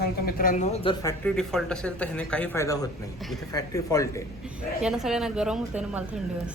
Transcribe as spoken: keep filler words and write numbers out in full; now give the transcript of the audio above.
सांगतो मित्रांनो, जर फॅक्टरी डिफॉल्ट असेल तर ह्याने काही फायदा होत नाही. इथे फॅक्टरी फॉल्ट आहे. यांना सगळ्यांना गरम होतंय ना, मला थंडी.